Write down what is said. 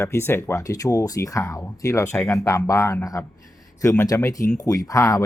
พิเศษกว่าทิชชู่สีขาวที่เราใช้กันตามบ้านนะครับ คือมันจะไม่ทิ้งขุยผ้าไว้